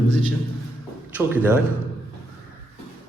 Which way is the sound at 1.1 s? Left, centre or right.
Centre.